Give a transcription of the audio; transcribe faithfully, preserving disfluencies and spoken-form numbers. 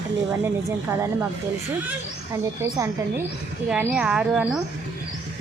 ఇవన్నీ నిజం కాదని మాకు తెలుసు అని చెప్పేసి అంటుంది. ఇక అని ఆరు అను.